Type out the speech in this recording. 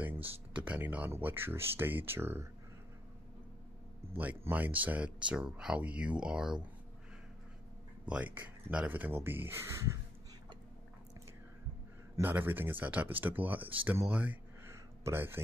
Things depending on what your state or like mindsets or how you are. Like, not everything will be, not everything is that type of stimuli, but I think.